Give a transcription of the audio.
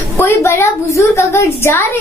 कोई बड़ा बुजुर्ग अगर जा रहे।